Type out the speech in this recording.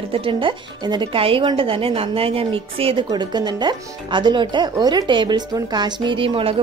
ചേർത്തിട്ടുണ്ട്. എന്നിട്ട് കൈ കൊണ്ട് തന്നെ നന്നായി ഞാൻ മിക്സ് ചെയ്ത് കൊടുക്കുന്നുണ്ട്. അതിലോട്ട് 1 ടേബിൾ സ്പൂൺ കാശ്മീരി മുളക്.